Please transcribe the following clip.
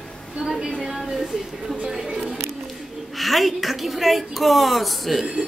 ここだけベラルーシってここだけ。はい、カキフライコース。